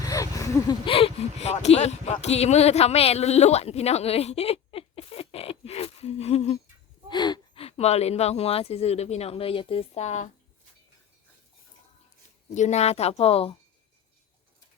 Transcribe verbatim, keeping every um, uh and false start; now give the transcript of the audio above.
หลอด ขี่ เบิดบ่ ขี่มือทำแม่ล้วนๆพี่น้องเอ้ย บ่เล่นบ่หัวซื่อๆเด้อพี่น้องเด้ออย่าตื้อซ่า อยู่นาถาพ่อ